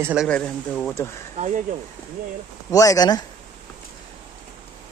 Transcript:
ऐसा लग रहा है हम तो वो तो आ गया क्या वो? नहीं आएगा ना? वो आएगा ना।